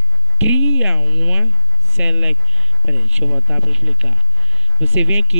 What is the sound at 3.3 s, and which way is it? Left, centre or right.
Speech, right.